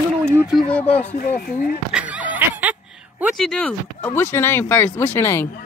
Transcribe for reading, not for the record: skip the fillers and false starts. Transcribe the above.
On YouTube, everybody see my food. What you do? What's your name first? What's your name?